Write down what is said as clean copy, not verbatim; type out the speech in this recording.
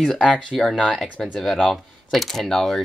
These actually are not expensive at all. It's like $10.